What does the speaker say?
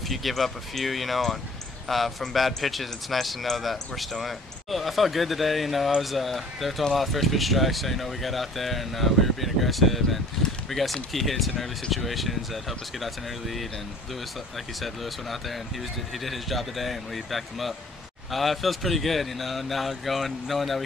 If you give up a few, you know, from bad pitches, it's nice to know that we're still in it. I felt good today. You know, I was they were throwing a lot of first pitch strikes, so you know we got out there and we were being aggressive, and we got some key hits in early situations that helped us get out to an early lead. And Lewis, like you said, Lewis went out there and he did his job today, and we backed him up. It feels pretty good, you know, now knowing that we